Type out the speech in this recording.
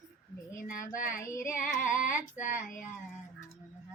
लेना बाईऱ्याचा या.